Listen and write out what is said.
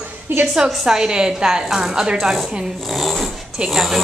He gets so excited that other dogs can take that.